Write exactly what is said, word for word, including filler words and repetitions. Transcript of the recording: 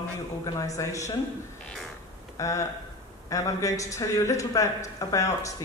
New organisation. Uh, and I'm going to tell you a little bit about the